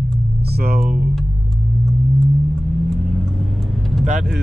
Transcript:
So that